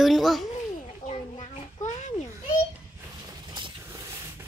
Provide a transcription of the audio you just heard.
Nữa. Ồn ào quá nhỉ.